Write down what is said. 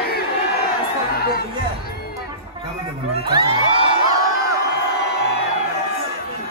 That's fucking good, but yeah.